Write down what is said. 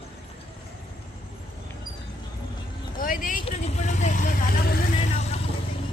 ओय दे इकडे. दादा बोललो नाही. नाव.